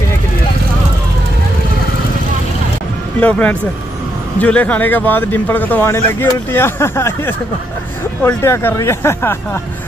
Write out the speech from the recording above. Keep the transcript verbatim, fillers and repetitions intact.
पीने के लिए। लो फ्रेंड्स, झूले खाने के बाद डिम्पल को तो आने लगी उल्टियाँ, उल्टियाँ कर रही है।